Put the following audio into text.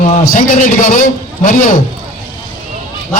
శంకర్ రెడ్డి గారు మరియు.